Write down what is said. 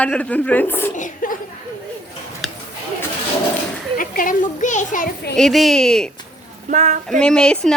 మాట్లాడుతుంది ఫ్రెండ్స్. అక్కడ ముగ్గు వేశారు ఫ్రెండ్స్. ఇది మేము వేసిన.